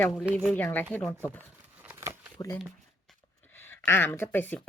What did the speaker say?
ยวรีวิวอย่างไรให้โดนตบ พูดเล่น มันจะเป็นสิ